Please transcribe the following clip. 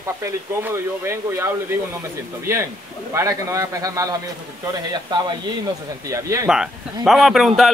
Papel incómodo, yo vengo y hablo y digo no me siento bien. Para que no vayan a pensar mal los amigos suscriptores, ella estaba allí y no se sentía bien. Va, vamos a preguntarle.